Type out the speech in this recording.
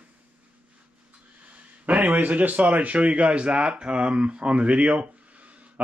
But anyways, I just thought I'd show you guys that on the video.